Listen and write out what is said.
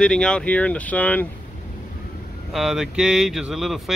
Sitting out here in the sun. The gauge is a little